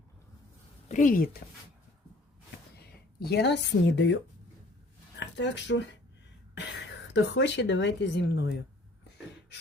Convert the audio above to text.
Привіт! Я снідаю. Так що, хто хоче, давайте зі мною.